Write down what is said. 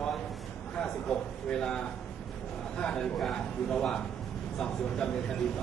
2556 เวลา 5 นาฬิกาอยู่ระหว่างสอบสวนดำเนินคดีต่อ